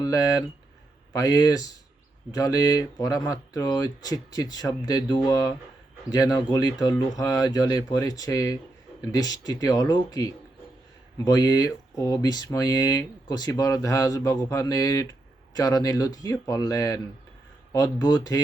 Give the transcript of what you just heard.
বললেন, পায়েস জলে পড়ামাত্র ছিটছিট শব্দে দুয়া যেন গলিত লোহা জলে পড়েছে, দৃষ্টিতে অলৌকিক। বয়ে ও বিস্ময়ে কশী ভরদ্বাজ ভগবানের চরণে লুটিয়ে পড়লেন। অদ্ভুত।